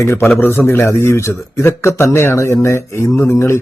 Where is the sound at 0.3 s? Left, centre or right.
Left.